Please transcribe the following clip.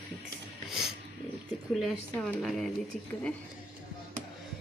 Fix. খুলে আসছে, আবার লাগাই দিই ঠিক করে।